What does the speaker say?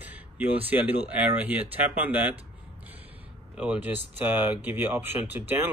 You'll see a little arrow here. Tap on that. It will just give you option to download.